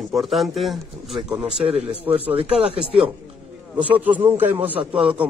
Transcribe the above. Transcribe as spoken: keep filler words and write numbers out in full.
Importante reconocer el esfuerzo de cada gestión. Nosotros nunca hemos actuado como